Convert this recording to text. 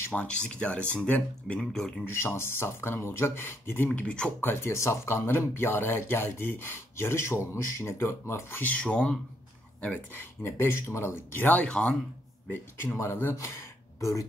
Şişman Çizik İdaresi'nde benim dördüncü şanslı safkanım olacak. Dediğim gibi çok kaliteli safkanların bir araya geldiği yarış olmuş. Yine 4 numaralı Fişon, evet yine 5 numaralı Girayhan ve 2 numaralı Börü.